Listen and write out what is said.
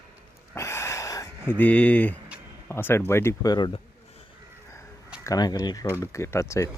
ఇది ఆ సైడ్ బయటికి పోయే రోడ్డు, కనేకల్ రోడ్డుకి టచ్ అవుతుంది.